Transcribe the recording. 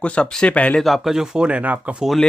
सबसे पहले तो आपका जो फ़ोन है ना, आपका फ़ोन ले।